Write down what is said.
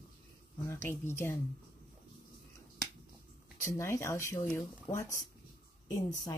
Mga kaibigan, tonight I'll show you what's inside.